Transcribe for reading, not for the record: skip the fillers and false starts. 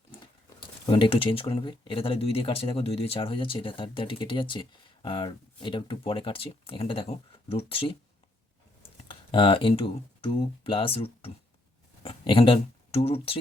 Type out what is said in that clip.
ওখানটা একটু চেঞ্জ করে নেবে। এটা তাহলে দুই দিয়ে কাটছে, দেখো, দুই দুই চার হয়ে যাচ্ছে, এটা 30 30 কেটে যাচ্ছে। আর এটা একটু পরে কাটছি। এখানটা দেখো, root three into two plus root two, এখানটা two root three.